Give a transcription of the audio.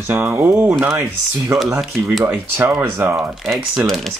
Oh, nice. We got lucky. We got a Charizard. Excellent. Let's